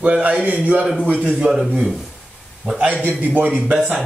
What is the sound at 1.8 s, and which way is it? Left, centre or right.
Speech, centre.